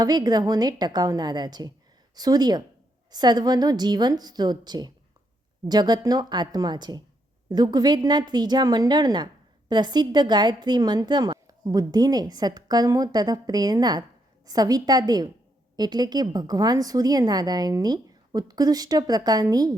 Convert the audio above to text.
નવે ગ્રહોને ટકાવનારા છે. સૂર્ય સર્વનો જીવન સ્ત્રોત છે, જગતનો આત્મા છે. ઋગ્વેદના ત્રીજા મંડળના પ્રસિદ્ધ ગાયત્રી મંત્રમાં બુદ્ધિને સત્કર્મો તરફ પ્રેરનાર સવિતાદેવ એટલે કે ભગવાન સૂર્યનારાયણની ઉત્કૃષ્ટ પ્રકારની.